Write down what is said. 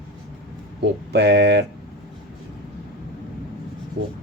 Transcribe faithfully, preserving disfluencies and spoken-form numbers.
หกแปด หก